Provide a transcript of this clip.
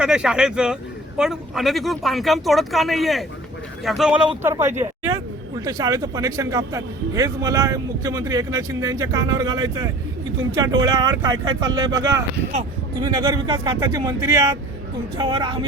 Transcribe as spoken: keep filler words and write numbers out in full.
एखाद्या शाळेचं पण अनधिकृत बांधकाम तोडत का नाहीये, याचं मला उत्तर पाहिजे. उलट शाळेचं कनेक्शन कापतात. हेच मला मुख्यमंत्री एकनाथ शिंदे यांच्या कानावर घालायचं आहे की तुमच्या डोळ्याआड काय काय चाललंय बघा. तुम्ही नगरविकास खात्याचे मंत्री आहात, तुमच्यावर आम्ही.